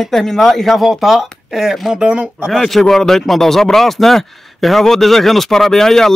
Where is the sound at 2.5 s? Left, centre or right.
Centre.